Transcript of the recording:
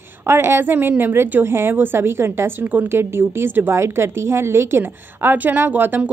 और ऐसे में निमृत जो हैं वो सभी कंटेस्टेंट को उनके ड्यूटीज़ डिवाइड करती हैं, लेकिन अर्चना गौतम को।